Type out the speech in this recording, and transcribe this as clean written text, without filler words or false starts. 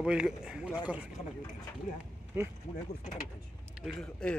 مولاها مولاها يقول ما كانش. إيه.